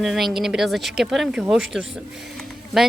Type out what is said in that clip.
Rengini biraz açık yaparım ki hoş dursun. Ben